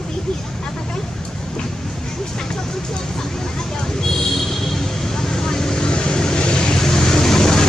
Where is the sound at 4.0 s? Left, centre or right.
Centre.